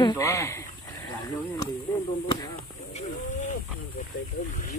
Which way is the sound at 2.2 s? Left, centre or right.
Centre.